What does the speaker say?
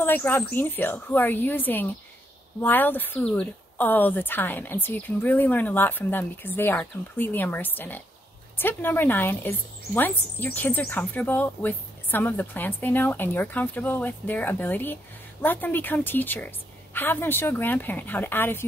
Like Rob Greenfield, who are using wild food all the time. And so you can really learn a lot from them because they are completely immersed in it. Tip number 9 is once your kids are comfortable with some of the plants they know and you're comfortable with their ability, let them become teachers. Have them show a grandparent how to add a few